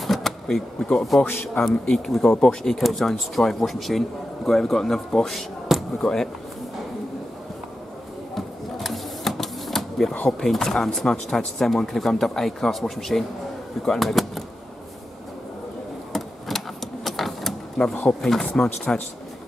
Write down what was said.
We got a Bosch EcoDesign Drive washing machine. We got another Bosch. We got it. We have a Hopin Smart Touch 71 kg double A class washing machine. We've got it in a moment. Another Hopin Smart Touch.